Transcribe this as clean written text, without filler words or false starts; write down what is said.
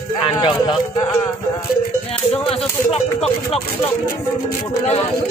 Andong toh. Heeh. Andong langsung tumplok tumplok tumplok tumplok.